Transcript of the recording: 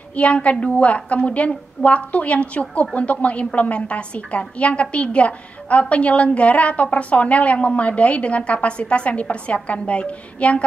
Yang kedua, kemudian waktu yang cukup untuk mengimplementasikan. Yang ketiga, penyelenggara atau personel yang memadai dengan kapasitas yang dipersiapkan baik. Yang